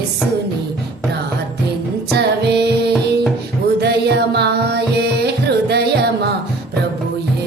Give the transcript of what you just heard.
యేసుని ప్రార్థించవే. ఉదయమాయే హృదయమా ప్రభు.